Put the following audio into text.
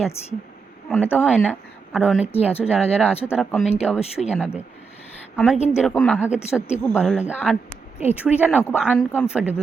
আছি, মনে তো হয় না, আরও অনেকেই আছো, যারা যারা আছো তারা কমেন্টে অবশ্যই জানাবে। আমার কিন্তু এরকম মাখা খেতে সত্যি খুব ভালো লাগে। আর এই ছুরিটা না খুব আনকমফোর্টেবল।